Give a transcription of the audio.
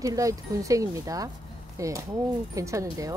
딜라이트 군생입니다. 네, 오, 괜찮은데요.